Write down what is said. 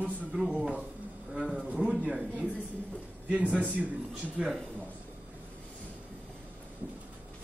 2 грудня, День засідань. День засідань, четвер у нас.